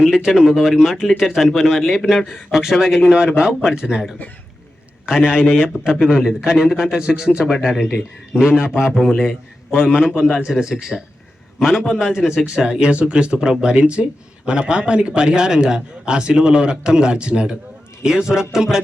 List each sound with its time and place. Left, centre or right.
0.1 s speech: centre
7.4 s speech: centre
9.0 s a man's voice: centre
10.2 s speech: centre